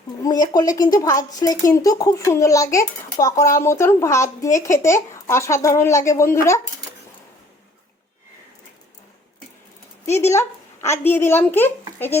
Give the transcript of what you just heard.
ইয়ে করলে কিন্তু, ভাজলে কিন্তু খুব সুন্দর লাগে, পকোড়ার মতন ভাত দিয়ে খেতে অসাধারণ লাগে বন্ধুরা। দিয়ে দিলাম। আর দিয়ে দিলাম কি, এই যে।